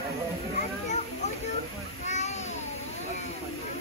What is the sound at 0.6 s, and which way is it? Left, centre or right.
Children playing, left.